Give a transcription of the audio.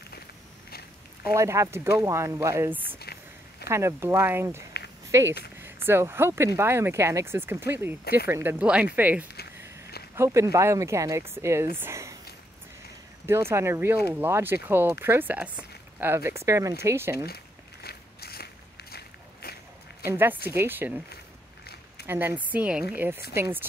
All I'd have to go on was kind of blind faith. So hope in biomechanics is completely different than blind faith. Hope in biomechanics is built on a real logical process of experimentation, investigation, and then seeing if things